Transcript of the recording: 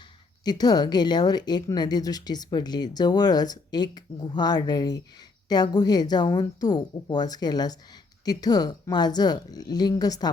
तिथं गेल्यावर एक नदी दृष्टीस पडली. जवळच एक गुहा आढळली. त्या गुहेत जाऊन तू उपवास केलास. तिथं माझं लिंग.